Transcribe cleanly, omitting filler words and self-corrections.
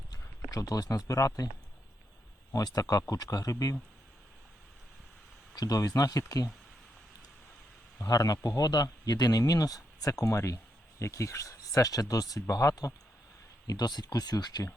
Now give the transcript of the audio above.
Що вдалося назбирати? Ось така кучка грибів. Чудові знахідки. Гарна погода. Єдиний мінус — це комарі, яких все ще досить багато і досить кусющі.